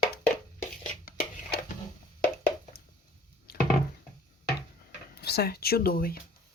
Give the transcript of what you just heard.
Все, чудовий.